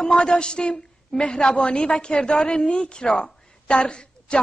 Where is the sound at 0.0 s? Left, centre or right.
Centre.